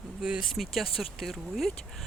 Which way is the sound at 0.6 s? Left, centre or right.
Centre.